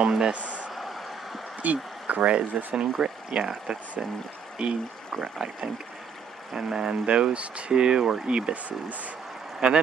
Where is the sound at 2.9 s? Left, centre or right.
Right.